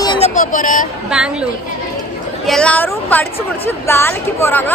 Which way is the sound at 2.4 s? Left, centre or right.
Centre.